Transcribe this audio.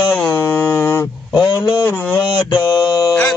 O Ọlọ́run á dá.